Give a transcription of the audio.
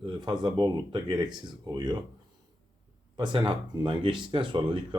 Fazla bolluk da gereksiz oluyor. Basen hattından geçtikten sonra likra.